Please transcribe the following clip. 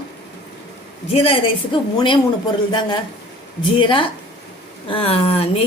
ஜீரா ரைஸுக்கு மூணே மூணு பொருள் தாங்க. ஜீரா, நெய்.